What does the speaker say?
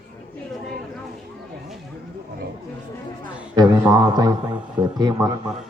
เดี๋ยวมีหมอเอาไปเปิดเพลงมา